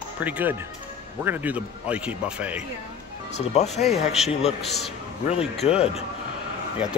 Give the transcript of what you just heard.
Pretty good. We're going to do the all-you-can-eat buffet. Yeah. So the buffet actually looks really good. You got